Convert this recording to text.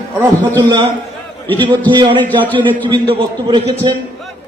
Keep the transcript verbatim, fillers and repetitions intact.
রহমতুল্লাহ। ইতিমধ্যেই অনেক জাতীয় নেতৃবৃন্দ বক্তব্য রেখেছেন।